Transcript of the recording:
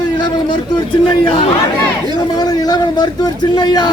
இளவல் மருத்துவர் சின்னையா, இளமான இளவல் மருத்துவர் சின்னையா.